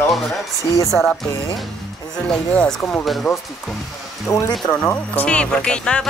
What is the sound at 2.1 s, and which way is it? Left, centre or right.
Music, centre.